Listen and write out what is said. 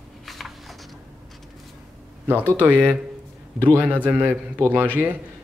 No a toto je druhé nadzemné podlažie.